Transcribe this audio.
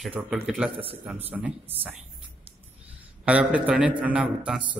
એટલે ટોટલ કેટલા થશે? 360. હવે આપણે ત્રણે ત્રણના વૃત્તાંશ.